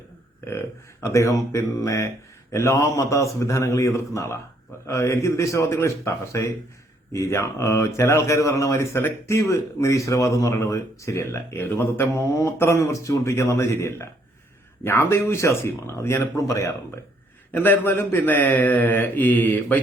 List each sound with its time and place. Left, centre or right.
1.1 s speech: left
17.5 s speech: left